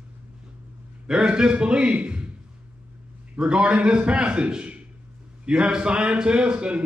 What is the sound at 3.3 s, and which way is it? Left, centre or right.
A man's voice, centre.